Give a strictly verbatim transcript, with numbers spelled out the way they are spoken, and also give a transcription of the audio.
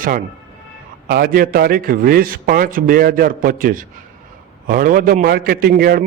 કિસાન. આજે તારીખ વીસ પાંચ બે હજાર પચીસ, હળવદ માર્કેટિંગ યાર્ડમાં.